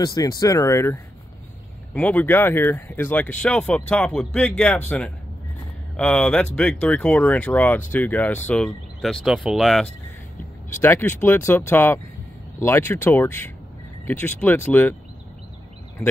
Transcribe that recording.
This is the Incinerator. And what we've got here is like a shelf up top with big gaps in it. That's big 3/4 inch rods too, guys, so that stuff will last. Stack your splits up top, light your torch, get your splits lit.